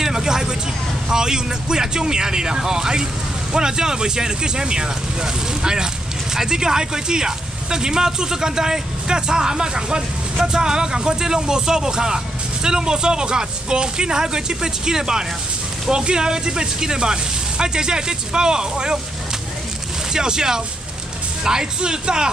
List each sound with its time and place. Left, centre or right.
0.0 s vehicle: centre
1.0 s speech: right
20.1 s speech: right